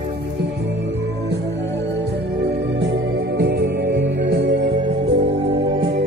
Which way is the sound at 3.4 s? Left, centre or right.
Right.